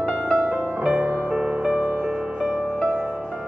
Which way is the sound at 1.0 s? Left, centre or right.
Right.